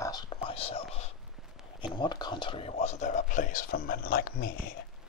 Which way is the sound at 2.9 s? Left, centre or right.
Left.